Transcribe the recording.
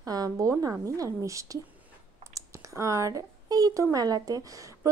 বোন, আমি আর মিষ্টি। আর এই তো মেলাতে।